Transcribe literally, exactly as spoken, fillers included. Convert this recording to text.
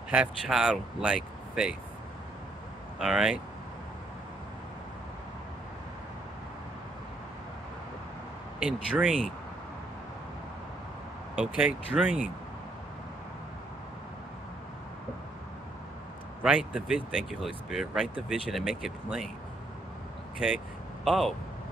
Have childlike faith. All right? And dream. Okay? Dream. Write the vision. Thank you, Holy Spirit. Write the vision and make it plain. Okay? Oh.